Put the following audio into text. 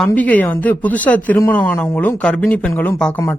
அம்பிகையை வந்து புதுசா திருமணமானவங்களும் கர்ப்பிணி பெண்களும் பார்க்க மாட்டாங்க.